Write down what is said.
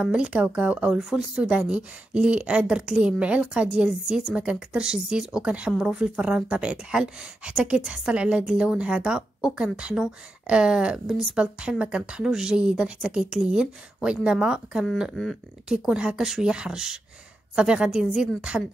من الكاوكاو أو الفول السوداني اللي درت ليه معلقه ديال الزيت، ما كنكثرش الزيت، وكنحمرو في الفران بطبيعة الحال حتى كيتحصل على هذا اللون هذا، وكنطحنو. بالنسبة للطحين ما كنطحنوش جيدا حتى كيتلين، وإنما كيكون هكا شوية حرش. صافي غادي نزيد نطحن.